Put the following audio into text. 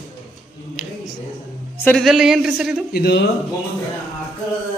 Sir, ಇದೆಲ್ಲ ಏನ್ರಿ sir ಇದು? ಇದು.